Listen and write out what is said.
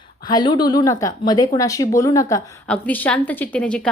हलू डुलू नका, मध्ये कुणाशी बोलू नका. अगदी शांत चित्तेने जे